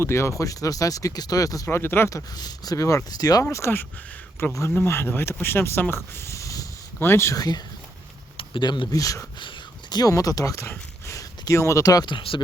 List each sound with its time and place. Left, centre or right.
0.0 s speech: left
2.1 s speech: left
3.5 s speech: left
5.9 s a sound: left
7.0 s speech: left
7.3 s speech: left
8.4 s speech: left
8.9 s speech: left
12.0 s speech: left